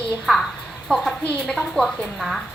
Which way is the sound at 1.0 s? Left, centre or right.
Centre.